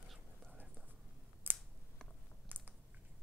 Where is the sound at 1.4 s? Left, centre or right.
Right.